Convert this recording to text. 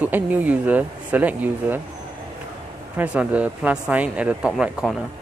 To add new user, select user, press on the plus sign at the top right corner.